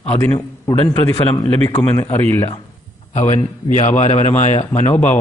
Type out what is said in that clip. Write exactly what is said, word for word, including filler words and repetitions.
അതിന് ഉടൻ പ്രതിഫലം ലഭിക്കുമെന്ന് അറിയില്ല. അവൻ വ്യാപാരപരമായ മനോഭാവം.